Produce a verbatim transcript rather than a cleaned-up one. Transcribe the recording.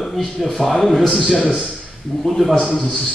Nicht mehr vor allem, und das ist ja das im Grunde, was unser System